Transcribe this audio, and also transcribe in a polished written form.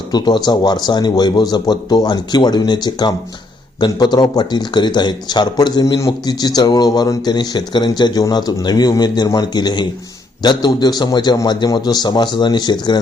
कर्तृत्वाचा वारसा आणि वैभव जपत तो आणखी वाढविण्याचे काम गणपतराव पाटील करीत आहेत. क्षारपड जमीन मुक्तीची चळवळ उभारून त्यांनी शेतकऱ्यांच्या जीवनात नवी उमेद निर्माण केली आहे. दत्त उद्योग समूहाच्या माध्यमातून सभासदांनी शेतकऱ्यांना.